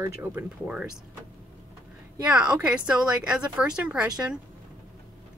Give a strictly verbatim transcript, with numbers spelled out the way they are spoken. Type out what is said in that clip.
Large open pores. Yeah, okay, so like as a first impression,